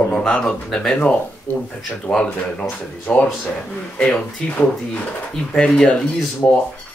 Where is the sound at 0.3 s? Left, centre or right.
Centre.